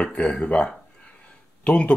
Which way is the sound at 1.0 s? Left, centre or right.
Left.